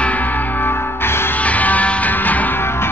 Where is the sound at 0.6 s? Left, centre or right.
Left.